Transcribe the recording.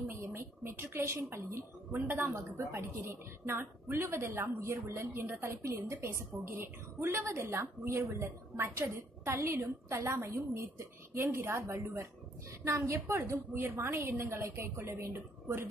Matriculation பள்ளியில் 9ஆம் வகுப்பு படிக்கிறேன். நான் உள்ளுவதெல்லாம் உயர்வுள்ளல் என்ற தலைப்பிலிருந்து பேசப் போகிறேன். உள்ளுவதெல்லாம் உயர்வுள்ளல், மற்றது தள்ளிலும் தள்ளாமையும் நீத்து என்கிறார் வள்ளுவர். நாம் எப்பொழுதும் உயர்வான எண்ணங்களை கைக்கொள்ள வேண்டும். ஒரு